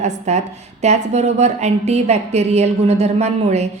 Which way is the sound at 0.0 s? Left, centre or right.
Right.